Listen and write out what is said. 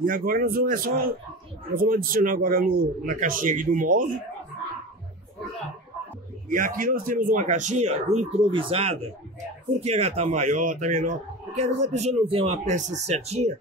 E agora nós vamos adicionar agora na caixinha aqui do molde. E aqui nós temos uma caixinha improvisada. Por que ela está maior, está menor? Porque às vezes a pessoa não tem uma peça certinha.